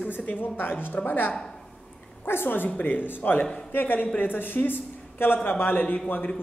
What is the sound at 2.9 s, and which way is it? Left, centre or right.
A man's voice, left.